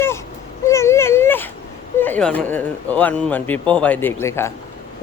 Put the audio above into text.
เล่เล่เล่เล่ อ้วนเหมือนปีโป้วัยเด็กเลยค่ะ